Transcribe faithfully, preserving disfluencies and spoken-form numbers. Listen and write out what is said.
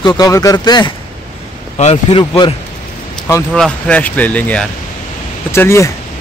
को कवर करते हैं और फिर ऊपर हम थोड़ा रेस्ट ले लेंगे यार। तो चलिए।